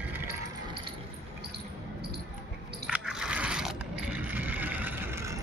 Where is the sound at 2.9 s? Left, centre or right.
Centre.